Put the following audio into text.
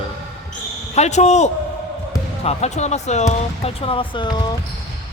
8초! 자, 8초 남았어요. 8초 남았어요.